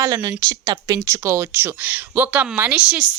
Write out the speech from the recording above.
నుంచి తప్పించుకోవచ్చు. ఒక మనిషి.